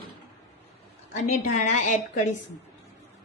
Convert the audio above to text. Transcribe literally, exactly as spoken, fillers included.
અને ધાણા એડ કરીશું.